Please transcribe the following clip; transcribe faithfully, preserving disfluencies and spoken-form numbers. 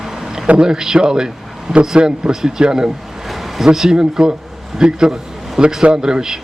Олег Чалий, доцент, просвітянин, Засіменко Віктор Олександрович.